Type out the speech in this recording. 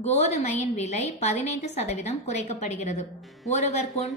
கோதுமையின் விலை 15% குறைக்கப்படுகிறது. ஒருவர் கொண்டு